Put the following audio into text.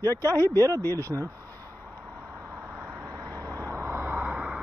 E aqui é a ribeira deles, né?